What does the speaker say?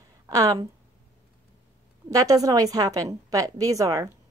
That doesn't always happen, but these are.